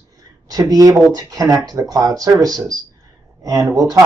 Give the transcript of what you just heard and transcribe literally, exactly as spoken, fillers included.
to be able to connect to the cloud services. And we'll talk